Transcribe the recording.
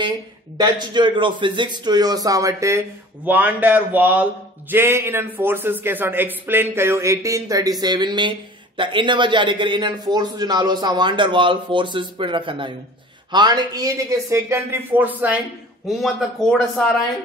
ڊچ جو هڪڙو فزڪسٽ هيو اسان وٽ وانڊر وال، جنهن انهن فورسز کي اسان وٽ ايڪسپلين ڪيو 1837 ۾، ته ان وجه جي ڪري انهن فورس جو نالو اسان وانڊر وال فورسز پڻ رکندا آهيون. هاڻي اهي جيڪي سيڪنڊري فورسز آهن، هونء ته کوڙ سارا آهن.